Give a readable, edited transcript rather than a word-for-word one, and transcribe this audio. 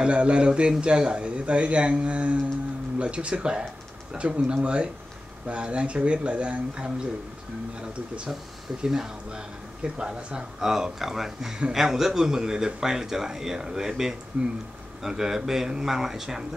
Lời đầu tiên cha gửi tới Giang lời chúc sức khỏe, Dạ. Chúc mừng năm mới. Và Giang cho biết là Giang tham dự nhà đầu tư kiệt xuất từ khi nào và kết quả ra sao? Cảm ơn anh. Em cũng rất vui mừng để được quay lại trở lại GSB. GSB nó mang lại cho em rất